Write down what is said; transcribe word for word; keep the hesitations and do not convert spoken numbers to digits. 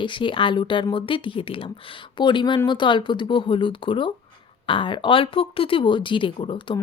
সেই আলুটার মধ্যে দিয়ে দিলাম। পরিমাণ মতো অল্প দিব হলুদ গুঁড়ো আর অল্প একটু দিব জিরে গুঁড়ো। তোমরা।